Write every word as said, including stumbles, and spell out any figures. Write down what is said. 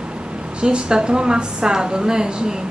Gente, tá tão amassado, né, gente?